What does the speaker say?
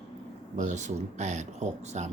เบอร์ 086 3